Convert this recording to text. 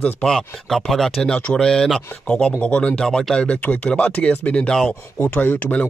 Phaa ngaphakathi eNaturena. Ngokwabo ngokonondaba xa bebechwechile bathi ke yesibini indawo kuthiwa iTumelo.